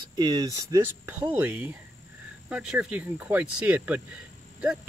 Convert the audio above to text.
Is this pulley, I'm not sure if you can quite see it, but that